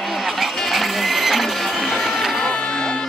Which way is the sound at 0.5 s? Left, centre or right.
Centre.